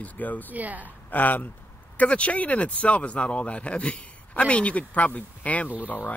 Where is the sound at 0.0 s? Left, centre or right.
Left.